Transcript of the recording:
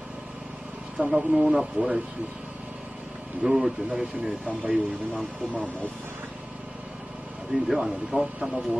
Tichitanga kunoona bhora isusu, ndo generation yaitamba iyoyo nana mukoma Mhofu. Ati ndevanhu vandikatanga kuona.